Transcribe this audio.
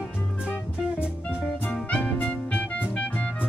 (no speech)